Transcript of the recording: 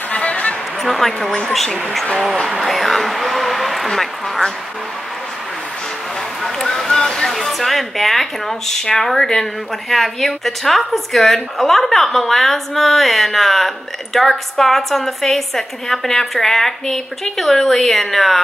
I don't like relinquishing control of my car. So I am back and all showered and what have you. The talk was good. A lot about melasma and dark spots on the face that can happen after acne, particularly in